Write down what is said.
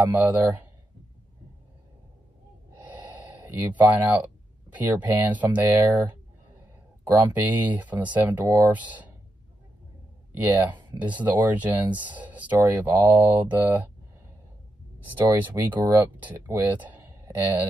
Godmother. You find out Peter Pan's from there. Grumpy from the Seven Dwarfs. Yeah, this is the origins story of all the stories we grew up with. And